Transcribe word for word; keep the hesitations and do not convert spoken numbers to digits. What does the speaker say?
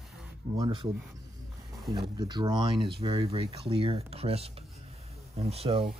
Wonderful, you know, the drawing is very, very clear, crisp. And so